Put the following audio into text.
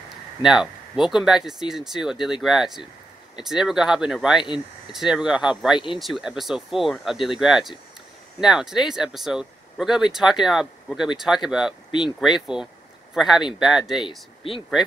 Now, welcome back to season 2 of Daily Gratitude. And today we're gonna hop right into episode 4 of Daily Gratitude. Now, in today's episode, we're gonna be talking about being grateful for having bad days. Being grateful.